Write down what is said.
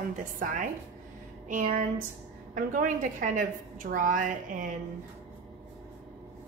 On this side, and I'm going to kind of draw it in.